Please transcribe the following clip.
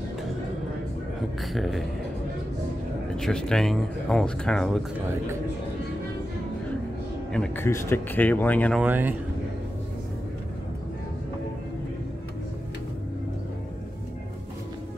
Okay. Interesting. Almost kind of looks like an acoustic cabling in a way.